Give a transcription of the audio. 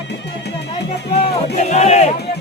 నాయకత్వం.